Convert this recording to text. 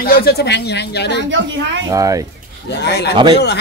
Vô xếp hàng gì hàng dài đi. Rồi. Ở.